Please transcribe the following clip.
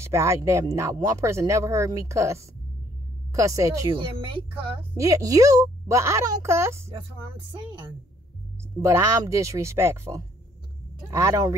Not one person never heard me cuss. Cuss at you. Hear me cuss. Yeah, you, but I don't cuss. That's what I'm saying. But I'm disrespectful. I don't.